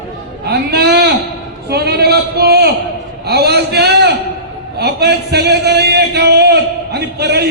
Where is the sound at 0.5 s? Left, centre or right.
Right.